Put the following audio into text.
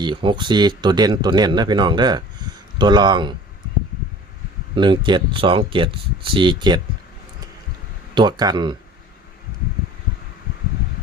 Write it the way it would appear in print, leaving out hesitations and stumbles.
64 ตัวเด่นตัวเน้นนะพี่น้องเด้อ ตัวรอง 17 27 47 ตัวกัน